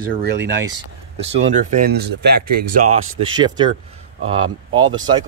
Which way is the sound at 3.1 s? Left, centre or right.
Centre.